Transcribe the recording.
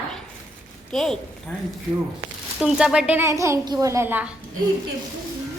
Cake. Thank you. तुमचा birthday नाही, thank you बोलायला.